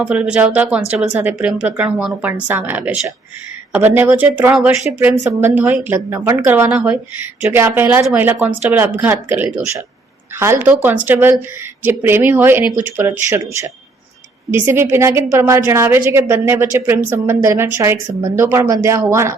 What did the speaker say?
ફરજ બજાવતા કોન્સ્ટેબલ સાથે પ્રેમ પ્રકરણ હોવાનું પણ સામે આવે છે. આ બંને વચ્ચે 3 વર્ષથી પ્રેમ સંબંધ હોય, લગ્ન પણ કરવાના હોય. જોકે આ પહેલા જ મહિલા કોન્સ્ટેબલ આપઘાત કરી લીધો છે. હાલ તો કોન્સ્ટેબલ જે પ્રેમી હોય એની પૂછપરછ શરૂ છે. ડીસીપી પિનાકિન પરમાર જણાવે છે કે બંને વચ્ચે પ્રેમ સંબંધ દરમિયાન શારીરિક સંબંધો પણ બંધ્યા હોવાના.